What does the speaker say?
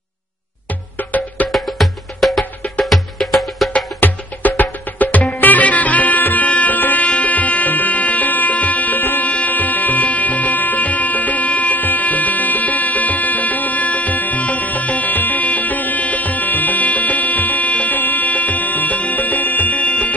(no speech)